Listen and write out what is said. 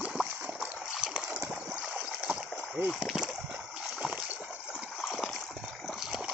Hey.